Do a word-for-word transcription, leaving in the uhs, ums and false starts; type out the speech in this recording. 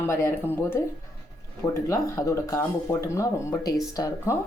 சாம்பார் இறக்கும்போது போட்டுக்கலாம். அதோட காம்பு போட்டோம்னா ரொம்ப டேஸ்ட்டாக இருக்கும்.